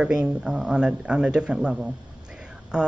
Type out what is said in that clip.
On a different level.